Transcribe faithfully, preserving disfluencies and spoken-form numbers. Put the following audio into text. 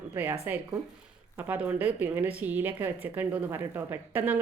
പ്രയാസമായിരിക്കും. അപ്പോൾ അതുകൊണ്ട് ഇങ്ങനെ ശീലമൊക്കെ വെച്ചൊക്കെ ഉണ്ടോയെന്ന് പറഞ്ഞിട്ടോ. പെട്ടെന്ന്.